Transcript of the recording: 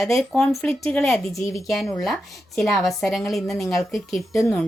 അതായത് കോൺഫ്ലിക്റ്റുകളെ അതിജീവിക്കാനുള്ള ചില അവസരങ്ങൾ ഇന്ന് നിങ്ങൾക്ക് കിട്ടുന്നുണ്ട്.